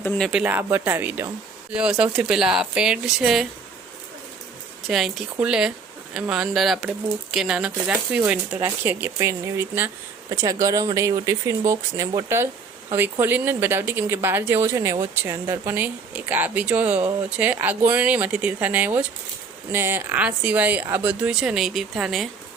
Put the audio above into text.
તમને પહેલાં આ બતાવી દઉં. જો, સૌથી પહેલાં આ પેડ છે, જે અહીંથી ખુલે. એમાં અંદર આપણે બુક કે નાનકડી રાખવી હોય ને તો રાખી શકીએ, પેન એવી રીતના. પછી આ ગરમ રહે એવું ટિફિન બોક્સ ને બોટલ. હવે એ ખોલીને જ બતાવતી, કેમ કે બહાર જેવો છે ને એવો જ છે અંદર પણ. એ એક આ બીજો છે, આ ગોળણીમાંથી તીર્થાને આવ્યો છે ને. આ સિવાય આ બધું છે ને એ તીર્થાને.